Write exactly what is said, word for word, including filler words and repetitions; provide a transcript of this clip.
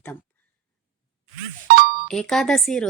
Ekadashi.